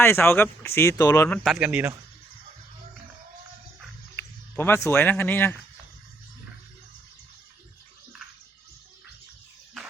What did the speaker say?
ายเสากับสีตัวรถมันตัดกันดีเนาะ ผมว่าสวยนะคันนี้นะ